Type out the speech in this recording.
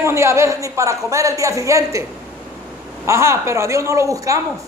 Ni a veces ni para comer el día siguiente. Ajá, pero a Dios no lo buscamos.